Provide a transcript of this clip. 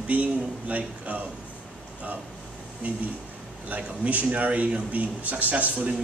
Being like maybe like a missionary, being successful in